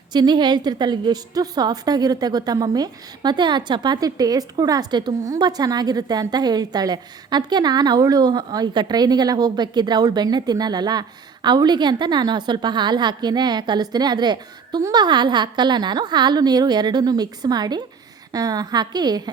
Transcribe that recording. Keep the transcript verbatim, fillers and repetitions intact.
ಚಿನ್ನಿ ಹೇಳ್ತಿರ್ತಾಳೆ, ಎಷ್ಟು ಸಾಫ್ಟಾಗಿರುತ್ತೆ ಗೊತ್ತಾ ಮಮ್ಮಿ, ಮತ್ತು ಆ ಚಪಾತಿ ಟೇಸ್ಟ್ ಕೂಡ ಅಷ್ಟೇ ತುಂಬ ಚೆನ್ನಾಗಿರುತ್ತೆ ಅಂತ ಹೇಳ್ತಾಳೆ. ಅದಕ್ಕೆ ನಾನು ಅವಳು ಈಗ ಟ್ರೈನಿಗೆಲ್ಲ ಹೋಗಬೇಕಿದ್ರೆ ಅವಳು ಬೆಣ್ಣೆ ತಿನ್ನಲ್ಲಲ್ಲ, ಅವಳಿಗೆ ಅಂತ ನಾನು ಸ್ವಲ್ಪ ಹಾಲು ಹಾಕಿಯೇ ಕಲಿಸ್ತೀನಿ. ಆದರೆ ತುಂಬ ಹಾಲು ಹಾಕಲ್ಲ ನಾನು, ಹಾಲು ನೀರು ಎರಡನ್ನೂ ಮಿಕ್ಸ್ ಮಾಡಿ ಹಾಕಿ.